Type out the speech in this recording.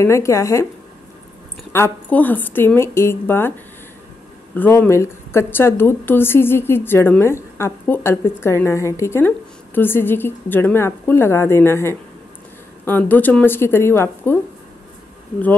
करना क्या है, आपको हफ्ते में एक बार रॉ मिल्क, कच्चा दूध तुलसी जी की जड़ में आपको अर्पित करना है, ठीक है ना। तुलसी जी की जड़ में आपको लगा देना है। 2 चम्मच के करीब आपको रॉ